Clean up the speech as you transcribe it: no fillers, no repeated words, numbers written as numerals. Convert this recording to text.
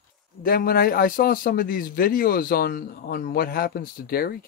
Then when I saw some of these videos on what happens to dairy